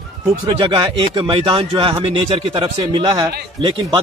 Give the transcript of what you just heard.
खूबसूरत जगह है, एक मैदान जो है हमें नेचर की तरफ से मिला है, लेकिन।